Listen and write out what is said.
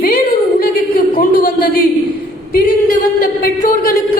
வேறொரு உலகுக்கு கொண்டு வந்தது. பிரிந்து வந்த பெற்றோர்களுக்கு.